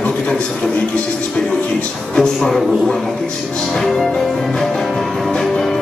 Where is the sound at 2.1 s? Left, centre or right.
Centre.